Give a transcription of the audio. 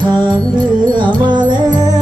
ทหารเรือมาแล้